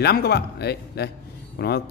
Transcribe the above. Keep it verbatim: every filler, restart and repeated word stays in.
Lắm các bạn. Đấy, đây. Của nó.